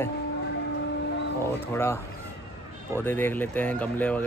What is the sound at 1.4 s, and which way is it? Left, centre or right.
Speech, centre.